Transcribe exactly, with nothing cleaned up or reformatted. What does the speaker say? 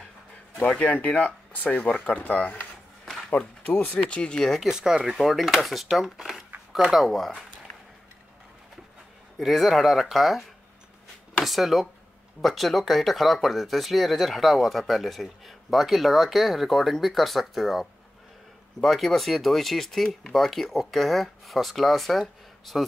बाकी एंटीना सही वर्क करता है। और दूसरी चीज़ ये है कि इसका रिकॉर्डिंग का सिस्टम कटा हुआ है, इरेज़र हटा रखा है, जिससे लोग बच्चे लोग कहीं ख़राब कर देते हैं, इसलिए इरेजर हटा हुआ था पहले से ही। बाकी लगा के रिकॉर्डिंग भी कर सकते हो आप। बाकी बस ये दो ही चीज़ थी, बाकी ओके है, फर्स्ट क्लास है। सुन।